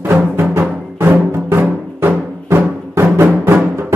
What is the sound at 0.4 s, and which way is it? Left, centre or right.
Music, right.